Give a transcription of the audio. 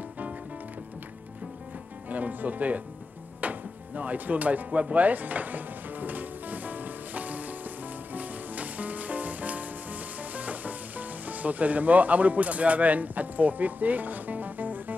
And I'm going to saute it. Now I turn my square breast. Saute a little more. I'm going to put on the oven at 450.